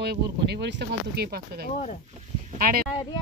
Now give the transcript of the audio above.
कोई बूर कोनी, पर इससे फालतू के पाकेगा। और आड़े।